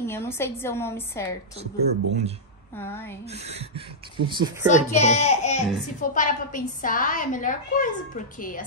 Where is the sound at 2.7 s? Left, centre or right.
Centre.